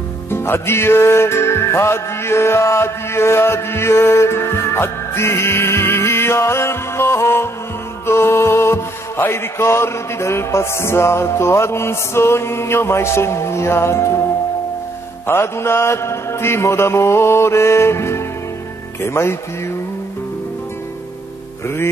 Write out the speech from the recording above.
Adieu, adieu, adieu, adieu, addio al mondo, ai ricordi del passato, ad un sogno mai sognato, ad un attimo d'amore che mai più.